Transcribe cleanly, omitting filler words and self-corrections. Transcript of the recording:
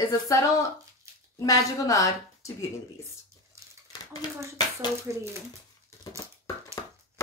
Is a subtle magical nod to Beauty and the Beast. Oh my gosh, it's so pretty.